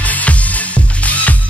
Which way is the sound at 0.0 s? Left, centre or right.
Left.